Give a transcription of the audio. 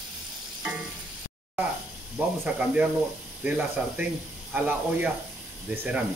Vamos a cambiarlo de la sartén a la olla de cerámica.